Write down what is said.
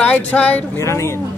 Right side. मेरा नहीं है।